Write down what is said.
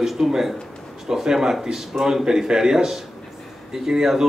Περιοριστούμε στο θέμα της πρώην περιφέρειας. Η κυρία Δούρου.